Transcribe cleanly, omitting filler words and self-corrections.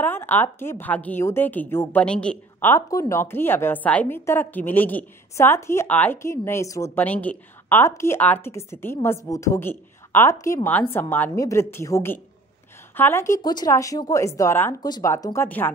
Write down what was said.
आपके भाग्योदय के योग बनेंगे। आपको नौकरी या व्यवसाय में तरक्की मिलेगी, साथ ही आय के नए स्रोत बनेंगे। आपकी आर्थिक स्थिति मजबूत होगी। आपके मान सम्मान में वृद्धि होगी। हालांकि कुछ राशियों को इस दौरान कुछ बातों का ध्यान।